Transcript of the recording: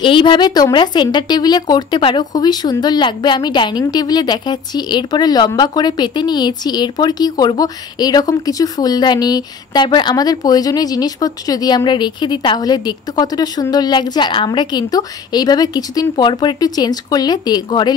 এইভাবে তোমরা সেন্টার টেবিলে করতে পারো, খুবই সুন্দর লাগবে। আমি ডাইনিং টেবিলে দেখাচ্ছি। এরপরে লম্বা করে পেতে নিয়েছি। এরপর কি করব, এইরকম কিছু ফুলদানি, তারপর আমাদের প্রয়োজনীয় জিনিসপত্র যদি আমরা রেখে দিই তাহলে দেখতে কতটা সুন্দর লাগছে। আর আমরা কিন্তু এইভাবে কিছুদিন পর পর একটু চেঞ্জ করলে ঘরের